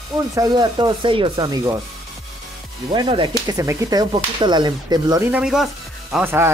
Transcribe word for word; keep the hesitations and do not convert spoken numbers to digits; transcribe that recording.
Un saludo a todos ellos, amigos. Y bueno, de aquí que se me quite un poquito la temblorina, amigos. Vamos a